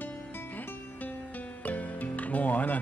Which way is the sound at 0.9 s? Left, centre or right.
Left.